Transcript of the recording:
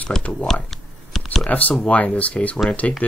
Respect to y. So f sub y in this case, we're going to take